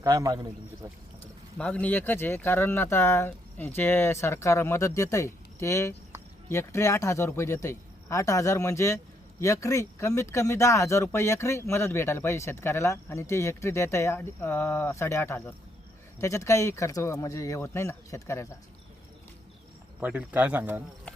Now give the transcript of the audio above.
काय मागणी आहे तुमची प्रशासनाकडे? मागणी एकच आहे, कारण आता जे सरकार मदत देत आहे ते एकरी 8,000 रुपये देत आहे. 8,000 म्हणजे एकरी कमीत कमी 10,000 रुपये एकरी मदत भेटायला पाहिजे शेतकऱ्याला आणि ते हेक्टरी देत आहे 8,500. त्याच्यात काही खर्च म्हणजे हे होत नाही ना शेतकऱ्याचा. पाटील, काय सांगाल?